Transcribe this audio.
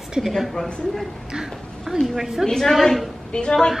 Today. You have rugs in there? Oh, you are so cute. These are like.